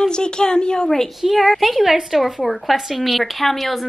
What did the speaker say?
Wednesday cameo right here. Thank you guys store for requesting me for cameos.